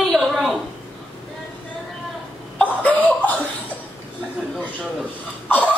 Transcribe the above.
Your room. She said, no, shut up.